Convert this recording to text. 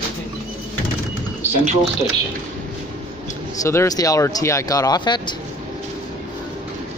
Central Station. So there's the LRT I got off at.